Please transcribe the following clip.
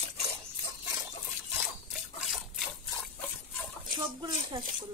সবগুলো শেষ করলাম।